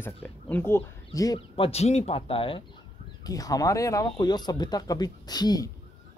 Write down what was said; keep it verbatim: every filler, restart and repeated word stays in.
सकते। उनको ये पच ही नहीं पाता है कि हमारे अलावा कोई और सभ्यता कभी थी।